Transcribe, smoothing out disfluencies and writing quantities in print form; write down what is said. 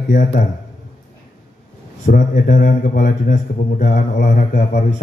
Kegiatan. Surat Edaran Kepala Dinas Kepemudaan Olahraga Pariwisata.